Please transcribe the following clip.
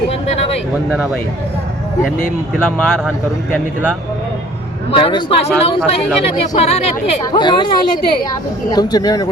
वंदनाबाई. वंदनाबाई यांनी तिला मारहाण करून त्यांनी तिला मारून फाशी लावून पाहिजे गेले ते, फरार आहेत ते. फरार झाले ते. तुमचे मेवणे.